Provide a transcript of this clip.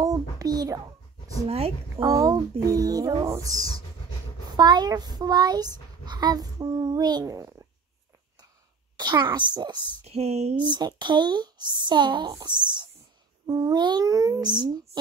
Beetles. Like all beetles. Fireflies have wings. Cases. K. Cases. Wings.